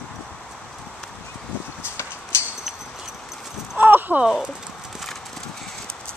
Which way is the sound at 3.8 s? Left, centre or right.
Right.